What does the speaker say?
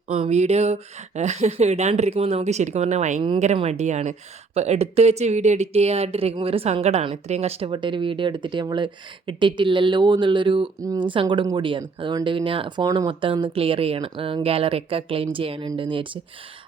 Video ഇടാണ്ടിരിക്കുമ്പോൾ നമുക്ക് ശരിക്കും പറഞ്ഞാൽ ഭയങ്കര മടിയാണ്. അപ്പോൾ എടുത്ത് വെച്ച് വീഡിയോ എഡിറ്റ് ചെയ്യാണ്ടിരിക്കുമ്പോൾ ഒരു സങ്കടമാണ്. ഇത്രയും കഷ്ടപ്പെട്ടൊരു വീഡിയോ എടുത്തിട്ട് നമ്മൾ ഇട്ടിട്ടില്ലല്ലോ എന്നുള്ളൊരു സങ്കടം കൂടിയാണ്. അതുകൊണ്ട് പിന്നെ ഫോൺ മൊത്തം ഒന്ന് ക്ലിയർ ചെയ്യണം, ഗാലറിയൊക്കെ ക്ലീൻ ചെയ്യാനുണ്ടെന്ന് വിചാരിച്ച്.